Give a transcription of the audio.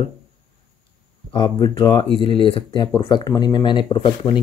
आप withdraw easily ले सकते हैं। परफेक्ट मनी में मैंने परफेक्ट मनी।